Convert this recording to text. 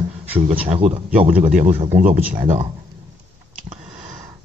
是有个前后的，要不这个电路是工作不起来的啊。